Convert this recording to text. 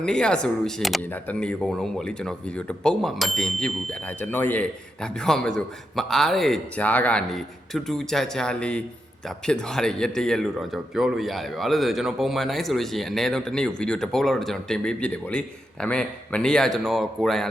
နေ့ရဆိုလို့ရှိရင်ဒါတနေ့ကုန်လုံးပေါ့လေကျွန်တော်ဗီဒီယိုတစ်ပုဒ်မှမတင်ဖြစ်ဘူးဗျ။ဒါကျွန်တော်ရဲ့ဒါပြောရမယ်ဆိုမအားတဲ့ကြားကနေထူးထူးခြားခြားလေးဒါဖြစ်သွားတဲ့ရက်တရက်လို့တော့ကျွန်တော်ပြောလို့ရတယ်ဗျ။ဘာလို့လဲဆိုတော့ကျွန်တော်ပုံမှန်တိုင်းဆိုလို့ရှိရင်အနည်းဆုံးတစ်နေ့ကိုဗီဒီယိုတစ်ပုဒ်လောက်တော့ကျွန်တော်တင်ပေးဖြစ်တယ်ပေါ့လေ။ဒါပေမဲ့မနေ့ကကျွန်တော်ကိုယ်တိုင်က